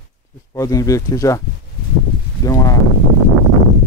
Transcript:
Vocês podem ver aqui já deu uma.